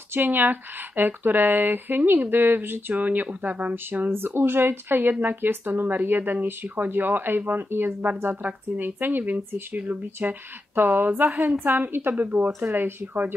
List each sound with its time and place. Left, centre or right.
0.1 s speech: right
2.9 s speech: right
3.7 s speech: right
12.5 s speech: right
13.0 s speech: right